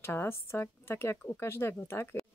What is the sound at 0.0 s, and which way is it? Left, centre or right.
Speech, left.